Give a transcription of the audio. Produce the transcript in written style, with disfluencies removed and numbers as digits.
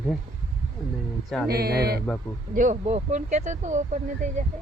અને ચા લઈને આવ્યા બાપુ. જો બહુ કોણ કહેતો હતો ઓપન થઈ જશે.